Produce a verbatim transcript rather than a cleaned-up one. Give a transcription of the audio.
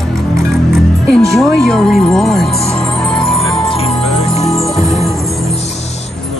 Enjoy your rewards. fifteen back.